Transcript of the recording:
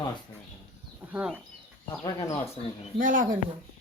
আসছেন এখানে? হ্যাঁ। আপনারা কেন আসছেন এখানে? মেলা করবো।